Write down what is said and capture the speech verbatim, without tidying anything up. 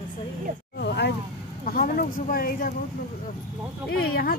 ओ, आज हम लोग सुबह एजा बहुत लोग बहुत लोग। ए यहाँ।